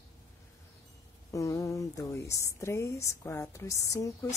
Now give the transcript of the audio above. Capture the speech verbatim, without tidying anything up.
Um, dois, três, quatro, cinco.